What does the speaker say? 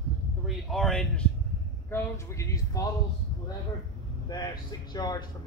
Three orange cones. We can use bottles, whatever. They're 6 yards from